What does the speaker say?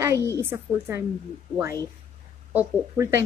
Ai is a full-time wife. Opo, full-time.